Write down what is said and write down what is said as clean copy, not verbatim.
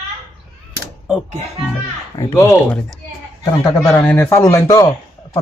ওকে। একটু কষ্ট করে দেন। দাঁড়ান কাকা, দাঁড়ান, এনে চালু লাইন তো।